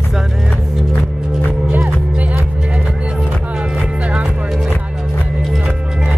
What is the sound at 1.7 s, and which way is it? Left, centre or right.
Music, right.